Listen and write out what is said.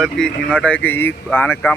ഇങ്ങോട്ടേക്ക് ഈ ആനക്കാം.